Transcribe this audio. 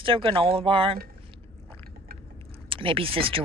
Granola bar. Maybe Sister.